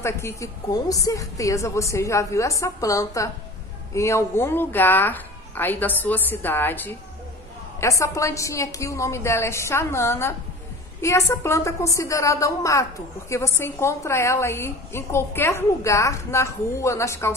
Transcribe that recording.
Aqui que com certeza você já viu essa planta em algum lugar aí da sua cidade. Essa plantinha aqui, o nome dela é Chanana. E essa planta é considerada um mato, porque você encontra ela aí em qualquer lugar, na rua, nas calçadas.